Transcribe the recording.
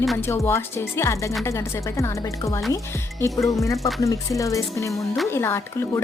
మంచిగా వాష్ చేసి అర్ధ గంట గంట సేపు అయితే నానబెట్టుకోవాలి. ఇప్పుడు మినపప్పును మిక్సీలో వేసుకునే ముందు ఇలా అటుకులు కూడా